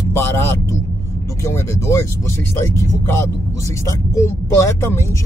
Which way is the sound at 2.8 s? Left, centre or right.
Centre.